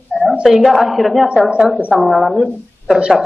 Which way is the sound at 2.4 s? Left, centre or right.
Centre.